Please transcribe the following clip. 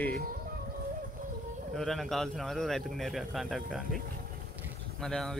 ఎవరైనా కావాల్సిన వారు రైతుకు నేరుగా కాంటాక్ట్ కాండి. మన.